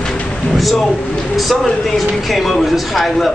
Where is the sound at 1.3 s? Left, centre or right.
Centre.